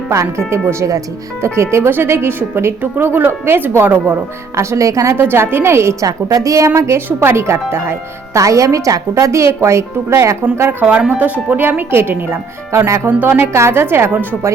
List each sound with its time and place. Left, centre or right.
0.1 s speech: right
4.6 s speech: right
5.1 s speech: right
6.1 s speech: right
6.7 s speech: right
10.6 s speech: right
13.1 s speech: right
13.5 s speech: right